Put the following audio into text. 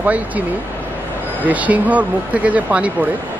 সবাই চিনি যে সিংহর মুখ থেকে যে পানি পড়ে।